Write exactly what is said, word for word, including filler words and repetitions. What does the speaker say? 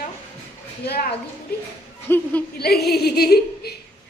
यार आगे पूरी लगी।